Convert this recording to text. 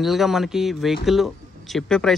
ఫైనల్గా మనకి వెహికల్ చెప్పే ప్రైస్.